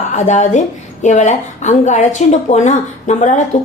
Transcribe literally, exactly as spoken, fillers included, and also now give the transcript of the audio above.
அதாவது இவளை அங்கே அழைச்சிட்டு போனால் நம்மளால.